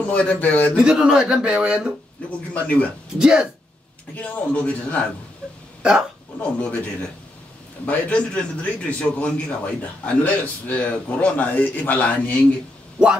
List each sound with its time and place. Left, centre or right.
0.0 s a man's voice: left
0.8 s speech: centre
2.2 s a man's voice: left
3.2 s speech: centre
4.1 s a man's voice: left
5.8 s hiccup: centre
6.4 s a man's voice: left